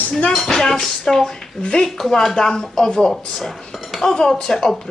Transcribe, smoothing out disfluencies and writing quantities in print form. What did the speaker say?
Na ciasto wykładam owoce. Owoce oprócz